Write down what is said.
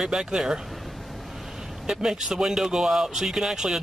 Right back there. It makes the window go out, so you can actually